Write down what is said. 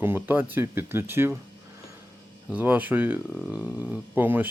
Комутацію, підключив з вашої помощи.